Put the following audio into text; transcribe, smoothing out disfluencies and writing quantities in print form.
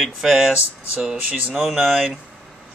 Big fast. So she's an 09.